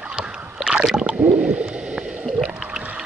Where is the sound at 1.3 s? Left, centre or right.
Right.